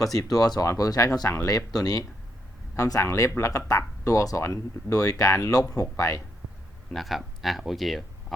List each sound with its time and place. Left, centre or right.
0.0 s speech: left
0.6 s speech: left
2.7 s speech: left
6.9 s speech: centre